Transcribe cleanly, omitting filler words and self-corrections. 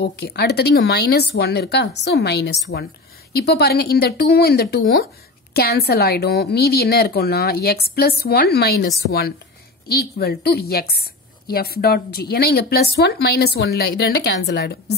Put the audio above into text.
Okay, அடுத்தது இங்க -1 இருக்கா? ஸோ -1. இப்போ பாருங்க, இந்த 2வும் இந்த 2வும் கேன்சல் ஆயிடும். மீதி என்ன இருக்கும்னா x plus 1 minus 1 equal to x f dot g. ஏன்னா இங்க +1 -1ல இது ரெண்டும் கேன்சல் ஆயிடும்.